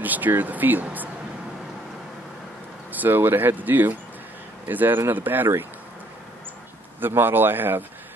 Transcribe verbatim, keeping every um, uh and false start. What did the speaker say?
Register the fields. So what I had to do is add another battery. The model I have.